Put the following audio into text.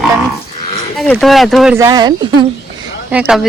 તમે થોડા થોડ જાય.